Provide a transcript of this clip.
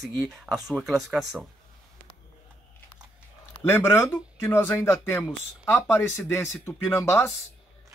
Conseguir a sua classificação. Lembrando que nós ainda temos Aparecidense e Tupinambás.